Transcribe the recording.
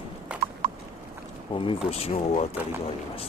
おみこしのお渡りがありまし